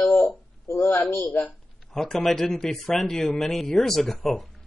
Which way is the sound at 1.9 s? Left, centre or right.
Centre.